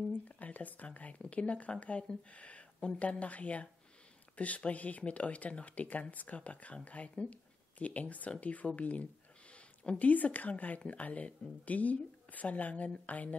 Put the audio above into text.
Alterskrankheiten, Kinderkrankheiten. Und dann nachher bespreche ich mit euch dann noch die Ganzkörperkrankheiten, die Ängste und die Phobien. Und diese Krankheiten alle, die verlangen eine